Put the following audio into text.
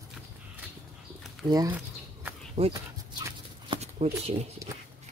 Ya. Wait. Wait, sini, sini.